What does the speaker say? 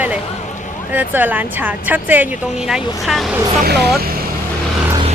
เลย ก็จะเจอร้านชาชัดเจนอยู่ตรงนี้นะ อยู่ข้างอู่ซ่อมรถ